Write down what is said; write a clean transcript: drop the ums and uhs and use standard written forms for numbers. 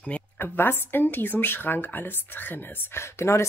mehr, was in diesem Schrank alles drin ist. Genau.